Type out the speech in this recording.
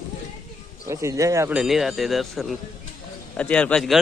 પછી જઈએ આપણે નિરાતે દર્શન. અત્યારે પછી.